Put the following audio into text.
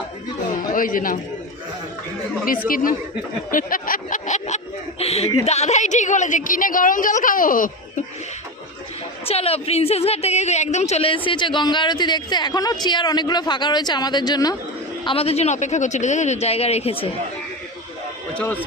ওই যে নাও বিস্কিট না। দাদাই ঠিক বলেছে, কিনে গরম জল খাবো। চলো, প্রিন্সেপ ঘাট থেকে একদম চলে এসেছে গঙ্গা আরতি দেখতে। এখনও চেয়ার অনেকগুলো ফাঁকা রয়েছে আমাদের জন্য অপেক্ষা করছিল, দেখেছো জায়গা রেখেছে। চলো।